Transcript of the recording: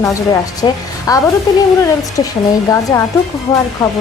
নজরে আসছে। আবারও তেলিয়ামুড়া রেল স্টেশনে এই গাঁজা আটক হওয়ার খবর।